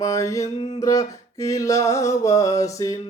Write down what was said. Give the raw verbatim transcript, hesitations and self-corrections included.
Indra కిలావాసిన్.